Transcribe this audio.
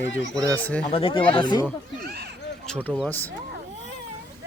এই যে উপরে আছে আমরা দেখতে পাচ্ছি ছোট মাছ।